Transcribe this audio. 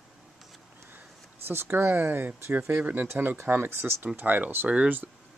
Subscribe to your favorite Nintendo Comic System title. So here's